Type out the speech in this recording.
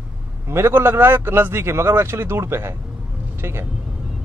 मेरे को लग रहा है नज़दीक है, मगर वो एक्चुअली दूर पे है, ठीक है।